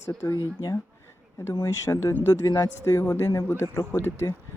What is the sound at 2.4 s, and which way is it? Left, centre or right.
Speech, left.